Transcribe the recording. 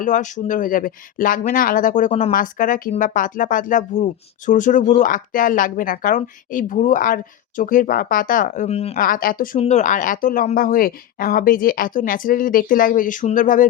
আর সুন্দর হয়ে যাবে। লাগবে না আলাদা করে কোনো মাস্কারা কিংবা পাতলা পাতলা ভুরু, সরু সরু ভুরু আঁকতে আর লাগবে না, কারণ এই ভুরু আর চোখের পাতা এত সুন্দর আর এত লম্বা হয়ে হবে যে এত ন্যাচারালি দেখতে লাগবে যে সুন্দরভাবে।